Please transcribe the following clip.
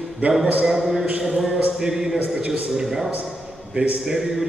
Be ambasadorių iš abejos tėvynės, tačiau svarbiausia, be isterijų.